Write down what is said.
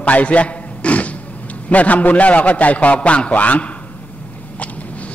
ไปเสีย เมื่อทำบุญแล้วเราก็ใจคอกว้างขวาง